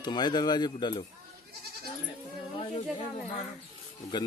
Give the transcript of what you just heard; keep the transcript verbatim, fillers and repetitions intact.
तुम्हारे दरवाजे पर डालो। उनकी जगह में है।